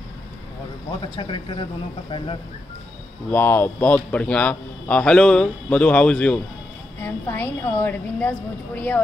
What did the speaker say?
और बहुत अच्छा करेक्टर है दोनों का पैरेलल। वाह, बहुत बढ़िया। Hello Madhu, how is you? I am fine. और बिंदास भोजपुरिया।